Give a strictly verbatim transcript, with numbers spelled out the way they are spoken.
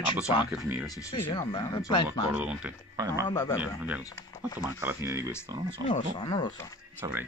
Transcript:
Ah, possiamo anche finire, sì, sì, sì. Sì, vabbè, Non sono d'accordo con te. Vai, ma No, vabbè, vabbè. Via, via così. Quanto manca alla fine di questo? Non lo so. Non lo so, non lo so. Saprei.